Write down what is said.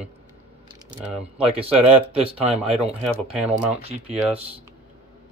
Like I said, at this time I don't have a panel mount GPS.